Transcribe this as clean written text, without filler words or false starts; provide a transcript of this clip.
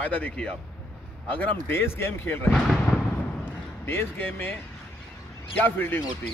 फायदा देखिए आप, अगर हम डेज गेम खेल रहे हैं, डेज गेम में क्या फील्डिंग होती है?